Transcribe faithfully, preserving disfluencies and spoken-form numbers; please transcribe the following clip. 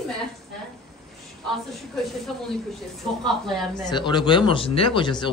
Mi? He? Aslında şu köşe tam onun köşesi. Çok kaplayan ben. Sen oraya koyamıyorsun. Nereye koyacaksın?